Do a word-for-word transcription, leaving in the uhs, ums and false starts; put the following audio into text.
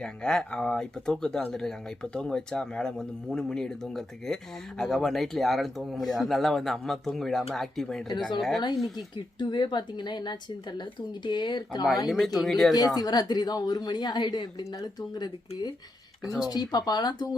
இருக்காங்க. இப்போ தூக்கத்தை அழுதுட்டு இருக்காங்க. இப்போ தூங்க வச்சா மேடம் வந்து மூணு மணி எடுத்து தூங்குறதுக்கு. அதுக்கப்புறம் நைட்டில் யாராலும் தூங்க முடியாது. அதனால வந்து அம்மா தூங்க விடாம ஆக்டிவ் பண்ணிட்டு இருக்காங்க. சொல்ல போனா இன்னைக்கு கிட்டுவே பாத்தீங்கன்னா என்னாச்சுன்னு தெரியல, தூங்கிட்டே இருக்கான். இனிமே தூங்கிட்டே இருக்கான். சிவராத்திரி தான், ஒரு மணி ஆயிடும் எப்படி இருந்தாலும் தூங்குறதுக்கு. இன்னும் ஸ்ரீ பாப்பாலாம் தூங்க.